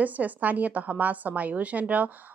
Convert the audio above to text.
स्थानीय तहमा समायोजन र।